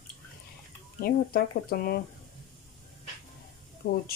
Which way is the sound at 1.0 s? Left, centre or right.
Left.